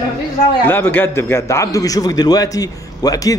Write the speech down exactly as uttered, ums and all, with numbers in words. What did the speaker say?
ماليش دعوه يا لا بجد بجد، عبده بيشوفك دلوقتي وأكيد.